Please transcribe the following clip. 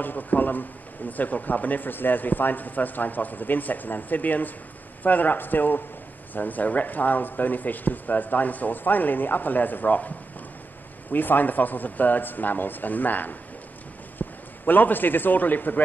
Column, in the so-called Carboniferous layers, we find for the first time fossils of insects and amphibians. Further up still, so-and-so reptiles, bony fish, tooth birds, dinosaurs. Finally, in the upper layers of rock, we find the fossils of birds, mammals, and man. Well, obviously, this orderly progression